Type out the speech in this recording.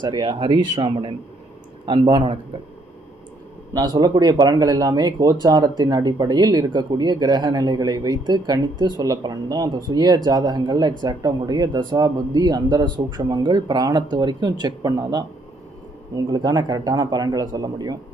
சரியா ஹரீஷ் ராமனின் அன்பான வணக்கங்கள். நான் சொல்லக்கூடிய பலன்கள் எல்லாமே கோச்சாரத்தின் அடிப்படையில் இருக்கக்கூடிய கிரக நிலைகளை வைத்து கணித்து சொல்ல பலன் தான். அந்த சுய ஜாதகங்களில் எக்ஸாக்டாக உங்களுடைய தசா புத்தி அந்தர சூக்ஷமங்கள் பிராணத்து வரைக்கும் செக் பண்ணாதான் உங்களுக்கான கரெக்டான பலன்களை சொல்ல முடியும்.